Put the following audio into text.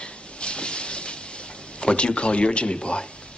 What do you call your Jimmy boy?